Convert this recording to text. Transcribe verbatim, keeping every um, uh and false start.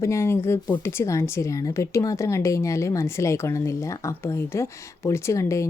അപ്പോൾ ഞാൻ നിങ്ങൾക്ക് പൊട്ടിച്ച് കാണിച്ചു തരികയാണ്. പെട്ടി മാത്രം കണ്ടു കഴിഞ്ഞാൽ മനസ്സിലായിക്കൊള്ളണമെന്നില്ല. അപ്പോൾ ഇത് പൊളിച്ച് കണ്ടു കഴിഞ്ഞാൽ.